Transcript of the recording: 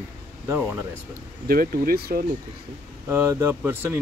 The owner as well. They were tourists or locals, sir? The person.